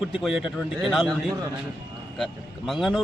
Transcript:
పూర్తికి పోయేటటువంటి canal నుండి మంగనూరు.